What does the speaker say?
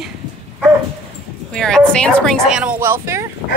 We are at Sand Springs Animal Welfare.